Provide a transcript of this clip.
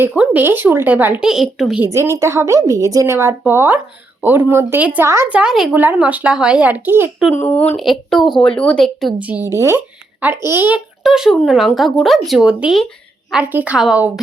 দেখুন বেশ উল্টে পাল্টে একটু ভেজে নিতে হবে। ভেজে নেওয়ার পর ওর মধ্যে যা যা রেগুলার মশলা হয় আর কি, একটু নুন, একটু হলুদ, একটু জিরে আর এই একটু শুকনো লঙ্কা গুঁড়ো, যদি আর কি খাওয়া অভ্যেস।